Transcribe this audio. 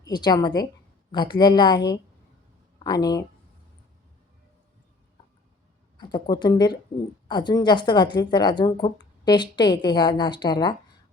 याच्यामध्ये घातलेलं आहे. आणि आता कोथिंबीर अजून जास्त घातली तर अजून खूप टेस्ट येते ह्या नाश्त्याला.